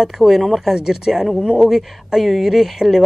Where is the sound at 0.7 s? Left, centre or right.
Centre.